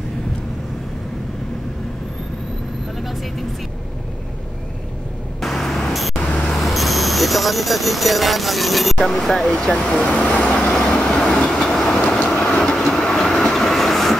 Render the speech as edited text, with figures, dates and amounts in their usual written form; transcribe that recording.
Talagang sitting. Dito kami sa Switzerland, mamimili kami sa Asian food.